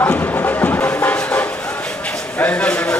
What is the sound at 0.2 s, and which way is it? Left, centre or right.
Music, left.